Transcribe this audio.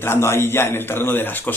Entrando ahí ya en el terreno de las cosas.